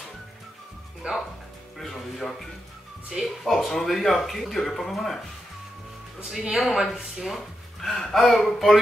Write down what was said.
No. Quelli sono degli occhi? Sì. Oh, sono degli occhi? Oddio, che Pokémon è? Lo sto disegnando malissimo. Ah,